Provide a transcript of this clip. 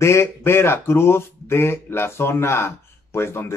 De Veracruz, de la zona pues donde